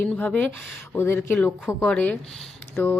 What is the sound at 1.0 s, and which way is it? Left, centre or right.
Speech, left.